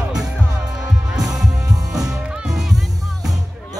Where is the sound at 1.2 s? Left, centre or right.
Right.